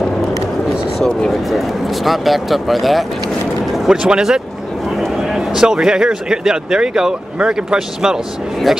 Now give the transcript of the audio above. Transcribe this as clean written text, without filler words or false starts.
Piece of silver right there. It's not backed up by that. Which one is it? Silver. Here, there you go. American Precious Metals. Yep.